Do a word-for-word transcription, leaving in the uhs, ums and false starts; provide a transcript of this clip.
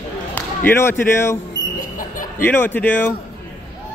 You know what to do. You know what to do.